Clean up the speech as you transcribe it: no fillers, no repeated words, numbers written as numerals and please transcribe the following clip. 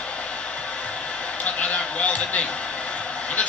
Cut that out well, didn't he? What a